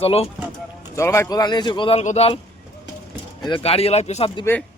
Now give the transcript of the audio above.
চলো চলো ভাই, কোদাল নিয়েছি, কোদাল কোদাল। এই যে গাড়ি এলাই পেশাব দিবে।